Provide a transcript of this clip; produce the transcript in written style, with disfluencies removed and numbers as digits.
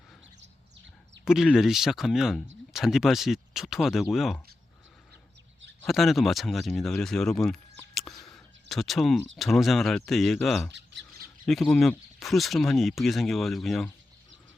뿌리를 내리기 시작하면 잔디밭이 초토화되고요. 화단에도 마찬가지입니다. 그래서 여러분, 저 처음 전원생활 할 때 얘가 이렇게 보면 푸르스름하니 이쁘게 생겨가지고 그냥.